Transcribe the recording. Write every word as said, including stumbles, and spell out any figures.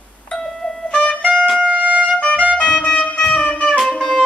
(no speech)